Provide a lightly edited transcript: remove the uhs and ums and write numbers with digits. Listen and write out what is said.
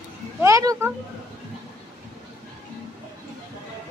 এইটো আকৌ।